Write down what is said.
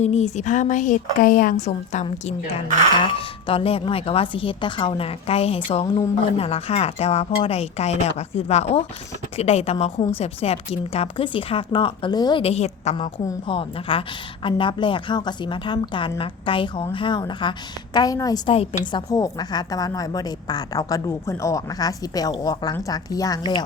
มื้อนี้สิพามาเฮ็ดไก่ย่างส้มตำกินกันนะคะ ตอนแรกน้อยก็ว่าสิเฮ็ดแต่ข้าวหน้าไก่ให้สองหนุ่มเพิ่นน่ะล่ะค่ะ แต่ว่าพอได้ไก่แล้วก็คิดว่า โอ้ คือได้ตำบักหุ่งแซ่บๆ กินกับคือสิคักเนาะ ก็เลยได้เฮ็ดตำบักหุ่งพร้อมนะคะ อันดับแรกเฮาก็สิมาทำการหมักไก่ของเฮานะคะ ไก่น้อยใช้เป็นสะโพกนะคะ แต่ว่าน้อยบ่ได้ปาดเอากระดูกเพิ่นออกนะคะ สิไปเอาออกหลังจากที่ย่างแล้ว